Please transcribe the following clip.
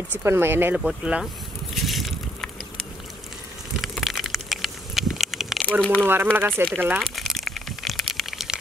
இப்போ நம்ம எண்ணெயில் போட்டுடலாம். ஒரு 3 வரமிளகாய் சேர்த்துக்கலாம்.